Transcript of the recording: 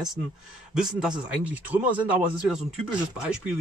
Meisten wissen, dass es eigentlich Trümmer sind, aber es ist wieder so ein typisches Beispiel.